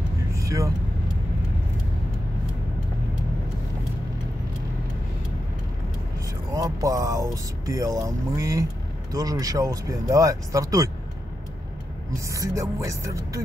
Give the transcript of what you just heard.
И все. Опа, успела. Мы тоже еще успеем. Давай, стартуй. Не ссы, давай, стартуй.